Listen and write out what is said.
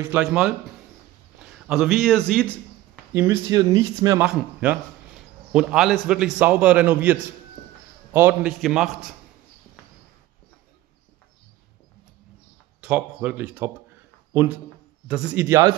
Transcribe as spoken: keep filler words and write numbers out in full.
Gleich mal. Also wie ihr seht, ihr müsst hier nichts mehr machen, ja? Und alles wirklich sauber renoviert, ordentlich gemacht. Top, wirklich top. Und das ist ideal.